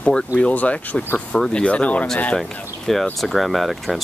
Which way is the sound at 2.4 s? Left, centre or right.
Centre.